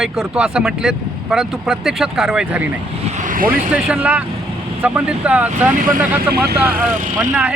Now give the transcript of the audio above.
करतो असं म्हटलेत, परंतु प्रत्यक्षात कारवाई झाली नाही. पोलीस स्टेशनला संबंधित सहनिबंधकाचं म्हणणं आहे.